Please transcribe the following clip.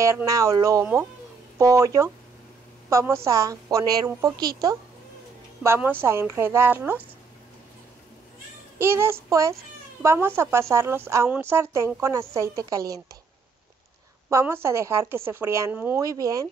Pierna o lomo, pollo. Vamos a poner un poquito, vamos a enredarlos y después vamos a pasarlos a un sartén con aceite caliente. Vamos a dejar que se frían muy bien.